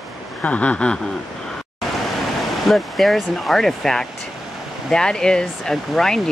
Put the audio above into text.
Look, there's an artifact. That is a grinding.